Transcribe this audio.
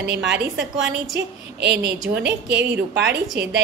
મારી શકવાની છે? એને જોને કેવી રૂપાળી છે.